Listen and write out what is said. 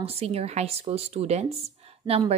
Senior high school students. Number